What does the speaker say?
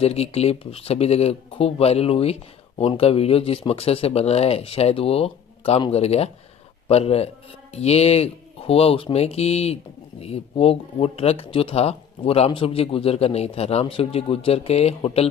की क्लिप सभी जगह खूब वायरल हुई। उनका वीडियो जिस मकसद से बनाया है शायद वो काम कर गया। पर ये हुआ उसमें कि वो ट्रक जो था वो रामस्वरूप जी गुर्जर का नहीं था। रामस्वरूप जी गुर्जर के होटल।